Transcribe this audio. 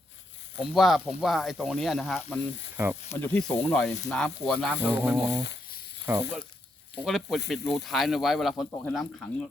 ผมว่าไอ้ตรงเนี้ยนะฮะมัน ครับ มันอยู่ที่สูงหน่อยน้ำกลัวน้ำจะลงไปหมด ครับ ผมก็เลยปิดรูท้ายไว้เวลาฝนตกให้น้ำขัง